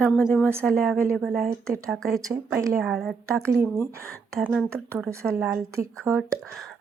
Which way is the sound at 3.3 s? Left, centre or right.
Right.